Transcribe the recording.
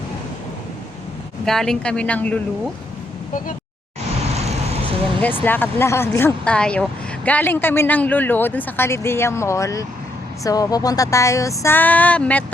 Galing kami ng Lulu. So yan guys, lakad-lakad lang tayo. Galing kami ng Lulu dun sa Khalidiya Mall. So pupunta tayo sa Metro.